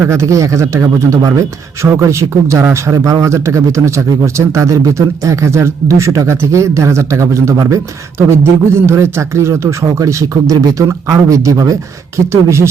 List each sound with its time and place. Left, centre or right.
0.0 s speech: right